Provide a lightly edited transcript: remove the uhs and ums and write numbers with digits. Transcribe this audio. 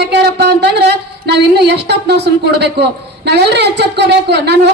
ಹಾಕ್ಯಾರಪ್ಪ ಅಂತಂದ್ರ ನಾವ್ ಇನ್ನು ಎಷ್ಟೊತ್ ನಾವ್ ಸುಮ್ ಕೊಡ್ಬೇಕು? ನಾವೆಲ್ಲರೂ ಎಚ್ಚೆತ್ಕೋಬೇಕು. ನಾನು.